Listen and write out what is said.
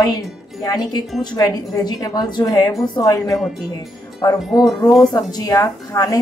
यानी कि कुछ वेजिटेबल्स जो है वो सॉइल में होती है और वो रो सब्जियां खाने।